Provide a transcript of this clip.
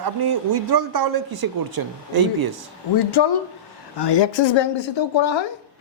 আপনি উইথড্রল তাহলে কিসে করছেন AEPS? Withdrawal Axis bank বিসিতেও করা হয়।